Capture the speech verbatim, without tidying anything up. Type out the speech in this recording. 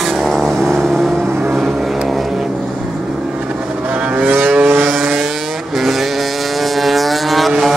(no speech)